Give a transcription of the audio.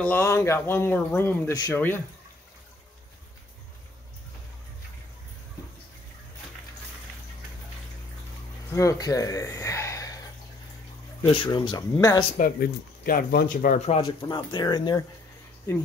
Along, got one more room to show you. Okay. This room's a mess, but we've got a bunch of our project from out there in there. In